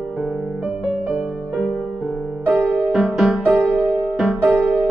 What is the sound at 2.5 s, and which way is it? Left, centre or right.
Music, centre.